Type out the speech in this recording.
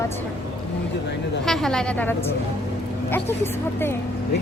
আচ্ছা, হ্যাঁ হ্যাঁ, লাইনে দাঁড়াচ্ছি। এত কিছু হাতে।